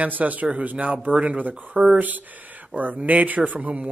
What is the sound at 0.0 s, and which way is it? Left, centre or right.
Speech, right.